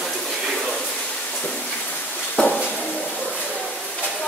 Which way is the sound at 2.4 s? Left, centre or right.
Left.